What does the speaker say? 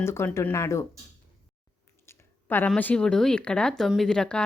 అందుకుంటున్నాడు. పరమశివుడు ఇక్కడ 9 రకాల.